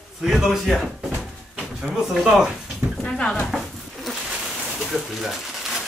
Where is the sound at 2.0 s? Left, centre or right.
Centre.